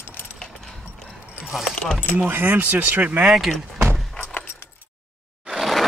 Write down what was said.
Hot as fuck. Emo hamster straight macking.